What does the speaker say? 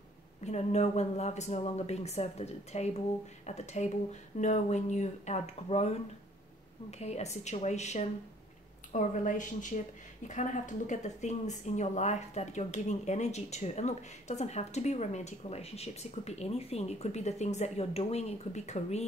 You know, know when love is no longer being served at the table. Know when you've outgrown, okay, a situation or a relationship. You kind of have to look at the things in your life that you're giving energy to. And look, it doesn't have to be romantic relationships. It could be anything. It could be the things that you're doing. It could be career.